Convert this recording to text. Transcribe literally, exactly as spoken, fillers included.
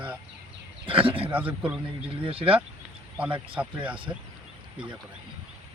Rajib colony ইডিলিয়াসিরা অনেক ছাত্রী আছে ইয়ে করে।